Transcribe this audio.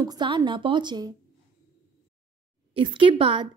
नुकसान न पहुंचे। इसके बाद।